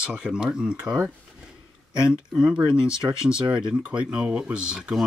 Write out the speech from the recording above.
Lockheed Martin car. And remember in the instructions there, I didn't quite know what was going